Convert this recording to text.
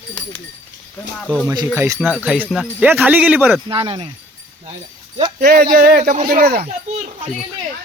हो, म्हशी खाईस ना, खाईस ना. ए, खाली गेली परत. नाही नाही नाही, ए ए, टपूर तिकडे जा.